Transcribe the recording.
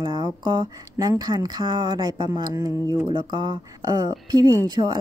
แล้วก็นั่งทานข้าวอะไรประมาณหนึ่งอยู่ แล้วก็ พี่พิงโชว์